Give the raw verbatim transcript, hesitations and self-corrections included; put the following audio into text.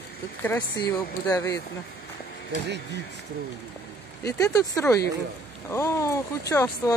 Тут красиво буде видно. Кажи, дід строїв. І ти тут строїв? Ох, участвував.